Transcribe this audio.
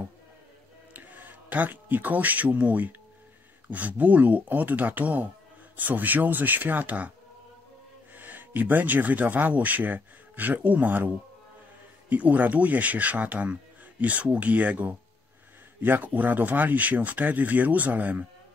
Tak i Kościół mój w bólu odda to, co wziął ze świata, i będzie wydawało się, że umarł, i uraduje się szatan i sługi jego, jak uradowali się wtedy w Jeruzalem.